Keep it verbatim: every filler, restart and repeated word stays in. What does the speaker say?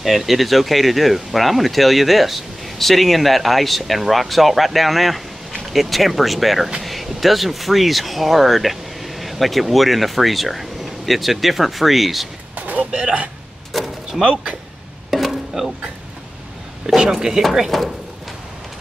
And it is okay to do. But I'm gonna tell you this, sitting in that ice and rock salt right down now, it tempers better. It doesn't freeze hard like it would in the freezer. It's a different freeze. A little bit of smoke, oak, a chunk of hickory.